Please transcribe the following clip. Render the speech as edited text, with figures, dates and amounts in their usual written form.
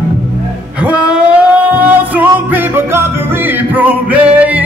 Oh, some people got the real problem.